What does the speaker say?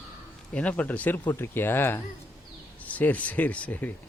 என்ன பண்ணுற? செருப்பு போட்டிருக்கியா? சரி சரி சரி.